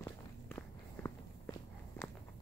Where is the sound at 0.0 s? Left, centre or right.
Centre.